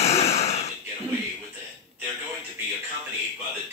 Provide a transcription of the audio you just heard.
And get away with it. They're going to be accompanied by the